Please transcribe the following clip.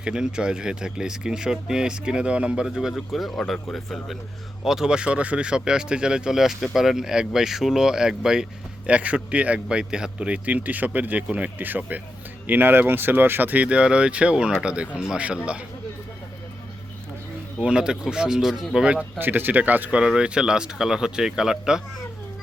নিন। চয়েস হয়ে থাকলে স্ক্রিনশট নিয়ে স্ক্রিনে দেওয়া নাম্বারে যোগাযোগ করে অর্ডার করে ফেলবেন, অথবা সরাসরি শপে আসতে চাইলে চলে আসতে পারেন 1/16, 1/61, 1/73, এই তিনটি শপের যে কোনো একটি শপে। ইনার এবং সেলোয়ার সাথেই দেওয়া রয়েছে। ওড়নাটা দেখুন, মাশাল্লাহ, ওড়নাতে খুব সুন্দরভাবে ছিটা ছিটা কাজ করা রয়েছে। লাস্ট কালার হচ্ছে এই কালারটা।